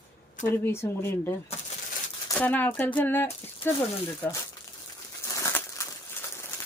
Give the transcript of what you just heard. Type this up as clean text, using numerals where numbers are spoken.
ഒരു പീസും കൂടി ഉണ്ട്. കാരണം ആൾക്കാർക്കെല്ലാം ഇഷ്ടപ്പെടുന്നുണ്ട് കേട്ടോ.